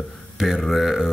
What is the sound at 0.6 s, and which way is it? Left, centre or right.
Speech, centre.